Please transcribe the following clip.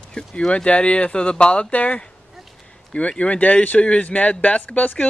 You want Daddy to throw the ball up there? You want Daddy to show you his mad basketball skills?